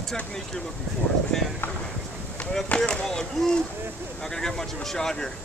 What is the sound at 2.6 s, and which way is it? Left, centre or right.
Speech, centre.